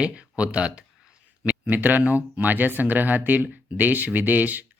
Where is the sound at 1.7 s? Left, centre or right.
Right.